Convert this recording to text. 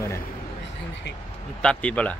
เนี่ย มันตัดติดบ่ล่ะ